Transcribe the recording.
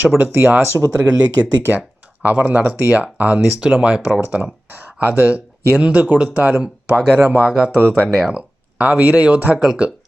രക്ഷപ്പെടുത്തി ആശുപത്രികളിലേക്ക് എത്തിക്കാൻ അവർ നടത്തിയ ആ നിസ്തുലമായ പ്രവർത്തനം, അത് എന്ത് കൊടുത്താലും പകരമാകാത്തത് തന്നെയാണ്. ആ വീരയോദ്ധാക്കൾക്ക്.